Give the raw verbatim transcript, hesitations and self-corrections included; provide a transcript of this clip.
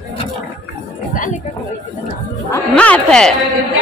Ma pe.